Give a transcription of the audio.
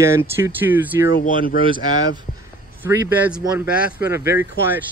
Again, 2201 Rose Ave. 3 beds, 1 bath. We're on a very quiet